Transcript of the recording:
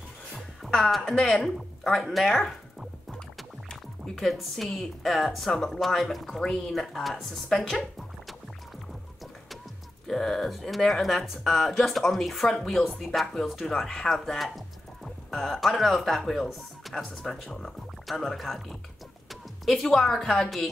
And then, right in there, you can see some lime green suspension. Just in there, and that's just on the front wheels. The back wheels do not have that. I don't know if back wheels have suspension or not. I'm not a car geek. If you are a car geek,